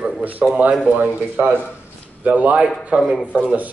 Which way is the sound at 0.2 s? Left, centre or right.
Right.